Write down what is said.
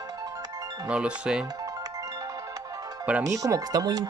No lo sé. Para mí como que está muy